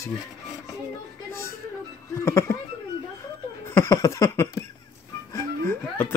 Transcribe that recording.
しんのすけのお靴の靴リサイクルに出そうと思う。